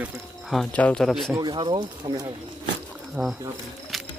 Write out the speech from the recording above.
हाँ, चारों तरफ से। लोग यहाँ रहो, हम यहाँ रहो। हाँ।